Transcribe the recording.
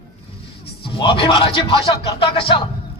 स्वाभिमानाची भाषा करता कशाला?